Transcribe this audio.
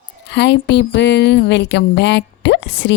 Hi people, welcome back to Sri.